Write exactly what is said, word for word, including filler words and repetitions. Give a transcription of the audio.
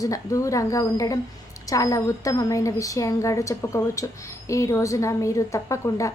దూరంగా ఉండడం చాలా ఉత్తమమైన విషయంగా చెప్పుకోవచ్చు. ఈ రోజున మీరు తప్పకుండా.